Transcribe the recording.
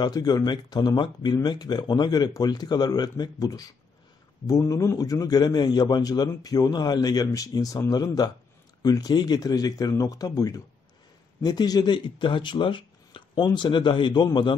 Görmek, tanımak, bilmek ve ona göre politikalar üretmek budur. Burnunun ucunu göremeyen yabancıların piyonu haline gelmiş insanların da ülkeyi getirecekleri nokta buydu. Neticede İttihatçılar 10 sene dahi dolmadan